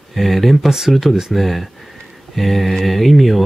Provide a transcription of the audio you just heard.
連発するとですね、意味を